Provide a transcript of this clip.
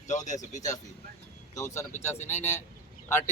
1485, 1485 નહીં ને.